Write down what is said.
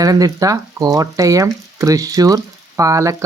Pathanamthitta, Kottayam, Thrissur, Palakkad.